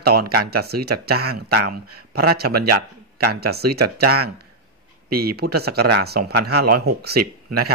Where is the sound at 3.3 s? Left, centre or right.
Right.